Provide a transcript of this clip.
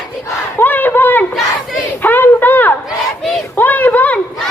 We want hang the. We want.